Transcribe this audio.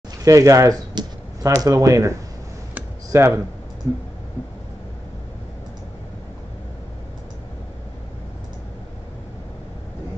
Okay, guys. Time for the Wayner. 7.